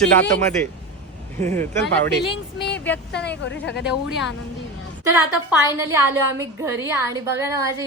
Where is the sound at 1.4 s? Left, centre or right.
Centre.